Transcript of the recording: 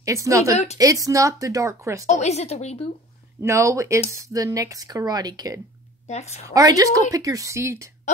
It's not the Dark Crystal. Oh, is it the reboot? No, it's the next Karate Kid. Next Karate All right, just go pick your seat.